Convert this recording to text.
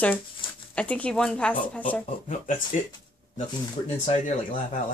I think he won past the pastor. Oh, no, that's it. Nothing written inside there, like laugh out loud.